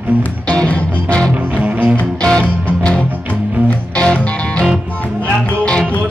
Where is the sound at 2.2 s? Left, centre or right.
Centre.